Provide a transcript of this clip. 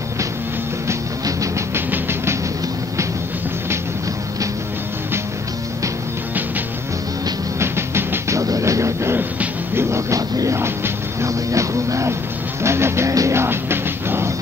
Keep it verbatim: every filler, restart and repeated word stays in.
Να μην έχουμε ελευθερία.